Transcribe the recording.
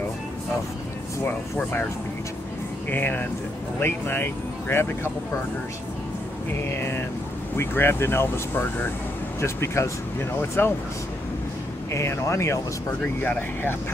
Of, well, Fort Myers Beach, and late night, grabbed a couple burgers, and we grabbed an Elvis burger just because, you know, it's Elvis. And on the Elvis burger, you got a half